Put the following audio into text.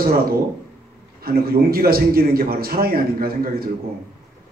서라도 하는 그 용기가 생기는 게 바로 사랑이 아닌가 생각이 들고.